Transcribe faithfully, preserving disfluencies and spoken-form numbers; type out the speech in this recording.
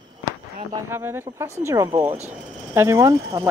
And I have a little passenger on board. Everyone, I'd like